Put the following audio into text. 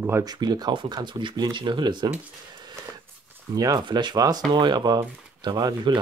Du halt Spiele kaufen kannst, wo die Spiele nicht in der Hülle sind. Ja, vielleicht war es neu, aber da war die Hülle.